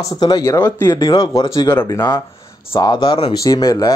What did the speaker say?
மாசத்துல 28 கிலோ குறைச்சிருக்காரு அப்படின்னா சாதாரண விஷயமே இல்லை.